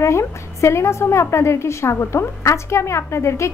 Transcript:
রহিম, সেলিনাস হোমে আপনাদেরকে স্বাগতম। আজকে আমি আপনাদেরকে